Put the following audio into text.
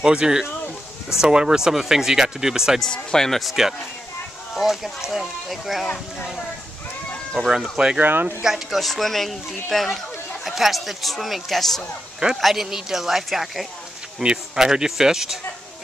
What was your? So what were some of the things you got to do besides playing the skit? Oh, I got to play on the playground. Over on the playground? I got to go swimming deep end. I passed the swimming test, so Good. I didn't need the life jacket. And I heard you fished.